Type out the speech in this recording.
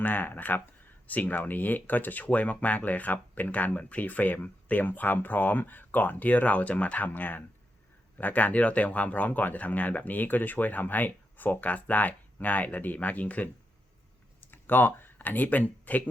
หน้านะครับ สิ่งเหล่านี้ก็จะช่วยมาก ๆ เลยครับ เป็นการเหมือน pre-frame เตรียมความพร้อมก่อนที่เราจะมาทำงาน และการที่เราเตรียมความพร้อมก่อนจะทำงานแบบนี้ก็จะช่วยทำให้โฟกัสได้ง่ายและดีมากยิ่งขึ้น ก็อันนี้เป็นเทค